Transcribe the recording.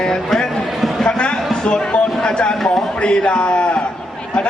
เป็นคณะสวดมนต์อาจารย์หมอปรีดา คณะ